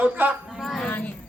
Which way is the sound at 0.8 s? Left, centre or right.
Left.